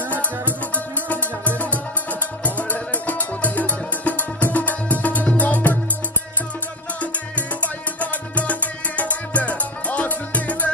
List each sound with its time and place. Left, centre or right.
0.7 s music: left
7.6 s music: left